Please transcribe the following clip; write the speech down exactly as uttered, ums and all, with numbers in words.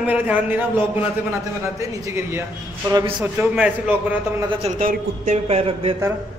मेरा ध्यान नहीं रहा, व्लॉग बनाते बनाते बनाते नीचे गिर गया। और अभी सोचो मैं ऐसे व्लॉग बनाता बनाता चलता और कुत्ते पे पैर रख देता।